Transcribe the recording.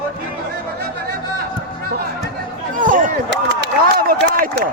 Bravo, Gaito!